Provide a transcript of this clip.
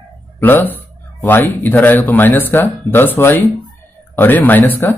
Plus y इधर आएगा तो माइनस का 10y और ये माइनस का।